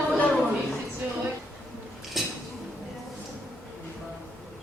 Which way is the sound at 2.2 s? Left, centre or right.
Centre.